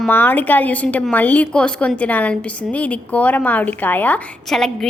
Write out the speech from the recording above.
మామిడికాయలు చూస్తుంటే మళ్ళీ కోసుకొని తినాలనిపిస్తుంది. ఇది కూర మామిడికాయ, చాలా.